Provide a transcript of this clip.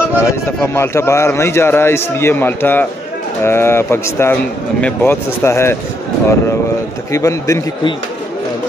इस दफ़ा माल्टा बाहर नहीं जा रहा है, इसलिए माल्टा पाकिस्तान में बहुत सस्ता है और तकरीबन दिन की कोई।